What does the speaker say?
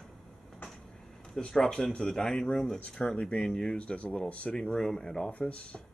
This drops into the dining room that's currently being used as a little sitting room and office.